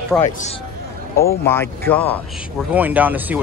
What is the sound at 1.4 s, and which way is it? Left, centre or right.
Speech, centre.